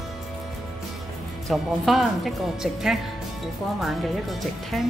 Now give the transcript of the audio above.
就望翻一個直廳，好光猛嘅一個直廳。